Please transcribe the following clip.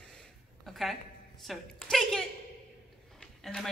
Okay, so take it. And then my